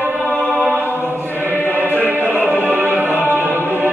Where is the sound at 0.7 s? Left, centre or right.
Right.